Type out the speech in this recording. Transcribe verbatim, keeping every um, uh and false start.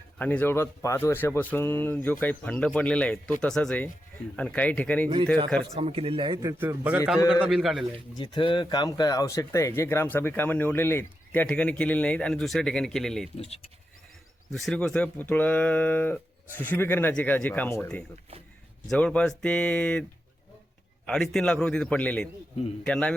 आणि जवळपास पाच वर्षापासून जो काही फंड पडलेला आहे तो तसाच आहे आणि काही ठिकाणी जिथं खर्च कामं केलेले आहेत, तर बगर काम करता बिल काढलेलं आहे. जिथं काम का आवश्यकता आहे, जे ग्रामसभे कामं निवडलेले आहेत त्या ठिकाणी केलेले नाहीत आणि दुसऱ्या ठिकाणी केलेले आहेत. दुसरी गोष्ट, पुतळा सुशोभीकरणाचे का जे कामं होते, जवळपास ते अडीच तीन लाख रुपये तिथे पडलेले आहेत. त्यांना आम्ही.